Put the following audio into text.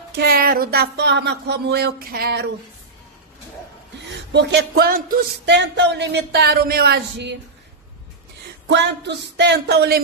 Quero, da forma como eu quero. Porque quantos tentam limitar o meu agir? Quantos tentam limitar